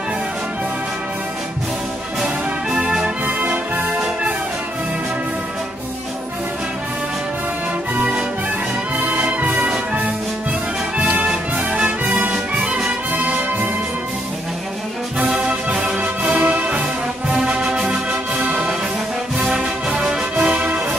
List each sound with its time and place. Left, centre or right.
2.2 s music: centre
8.9 s music: right
11.0 s music: right
15.1 s brass instrument: right
15.8 s music: right
17.3 s music: centre
19.5 s music: centre